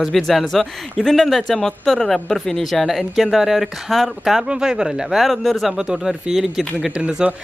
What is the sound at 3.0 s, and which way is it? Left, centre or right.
Speech, centre.